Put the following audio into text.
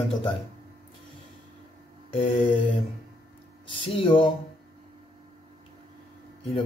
En total. Sigo y lo